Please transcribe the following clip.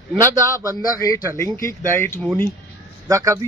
نہ دا بندغ ہیٹ ہلنگ کیک، دا ہیٹ مونی دا کبھی۔